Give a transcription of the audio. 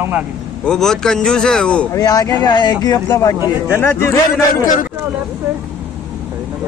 वो बहुत कंजूस है वो। अभी आगे का एक ही हफ्ता बाकी है। जन्नत जी।